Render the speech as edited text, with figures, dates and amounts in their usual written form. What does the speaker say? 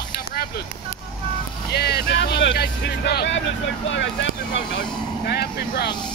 Another ambulance. Yeah, the fire brigade has been rung. Ambulance, fire brigades, they have been rung though. They have been rung.